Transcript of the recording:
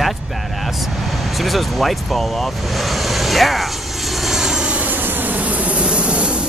That's badass. As soon as those lights fall off, yeah!